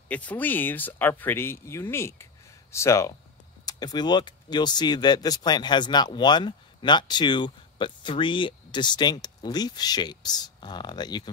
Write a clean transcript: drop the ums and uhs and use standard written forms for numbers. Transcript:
Its leaves are pretty unique. So if we look, you'll see that this plant has not one, not two, but three distinct leaf shapes that you can